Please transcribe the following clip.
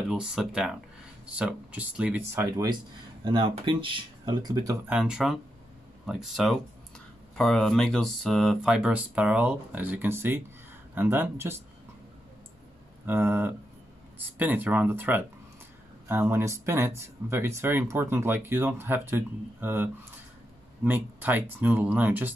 Will slip down. So just leave it sideways, and now pinch a little bit of Antron, like so. Make those fibers parallel, as you can see, and then just spin it around the thread. And when you spin it, it's very important, like you don't have to make tight noodle. No, just